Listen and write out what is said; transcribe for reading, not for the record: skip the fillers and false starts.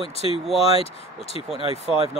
2 wide, or 2.05, not